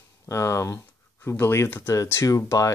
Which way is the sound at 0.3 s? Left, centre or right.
Left.